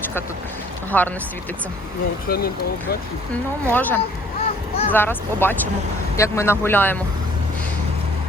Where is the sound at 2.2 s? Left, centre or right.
Left.